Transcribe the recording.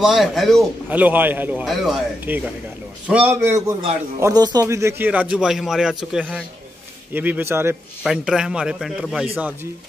Bye, hello hello hi hello hi hello hi, ठीक है, hello. सुनाओ मेरे को रिकॉर्ड। और दोस्तों अभी देखिए राजू भाई हमारे आ चुके हैं, ये भी बेचारे पेंटर हैं हमारे, पेंटर भाई साहब जी।